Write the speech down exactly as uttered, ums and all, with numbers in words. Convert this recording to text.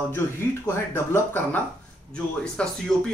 जो हीट को है डेवलप करना, जो इसका सी ओ पी।